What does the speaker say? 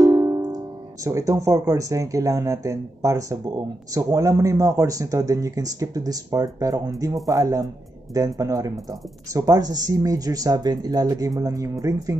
So itong 4 chords lang yung kailangan natin para sa buong. So kung alam mo na yung mga chords nito, then you can skip to this part. Pero kung di mo pa alam, then panoorin mo to. So para sa C major 7, ilalagay mo lang yung ring finger.